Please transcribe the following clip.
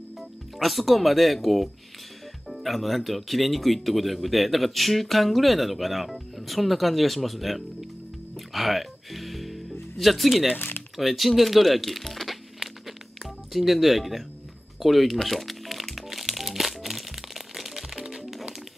あそこまでこう、なんていうの、切れにくいってことじゃなくて、だから中間ぐらいなのかな。そんな感じがしますね。はい。じゃあ次ね、チンデンどら焼き。チンデンどら焼きね。これをいきましょう。